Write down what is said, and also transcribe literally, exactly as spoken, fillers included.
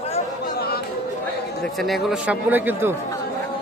দেখছেন, এগুলো সবগুলো কিন্তু।